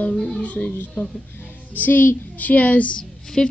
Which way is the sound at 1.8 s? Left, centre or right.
Left.